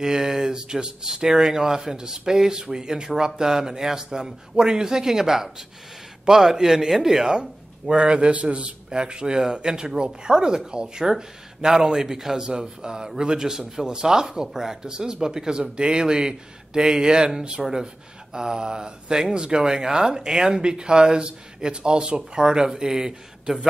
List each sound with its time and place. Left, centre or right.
0.0 s speech: centre
7.3 s speech: right; by 12.4 s centre
12.4 s speech: right
15.6 s speech: right
17.6 s speech: centre
18.3 s speech: right